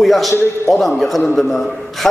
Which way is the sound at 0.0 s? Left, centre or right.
Centre.